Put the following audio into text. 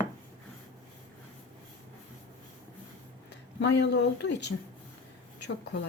Mayalı olduğu için çok kolay.